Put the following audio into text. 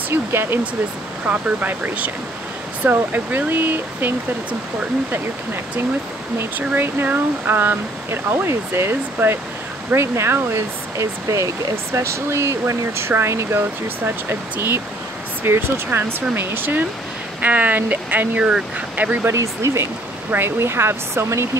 You get into this proper vibration. So I really think that it's important that you're connecting with nature right now. It always is, but right now is big, especially when you're trying to go through such a deep spiritual transformation and everybody's leaving, right? We have so many people.